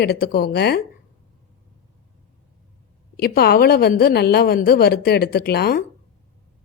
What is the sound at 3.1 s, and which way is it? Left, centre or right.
Speech, left.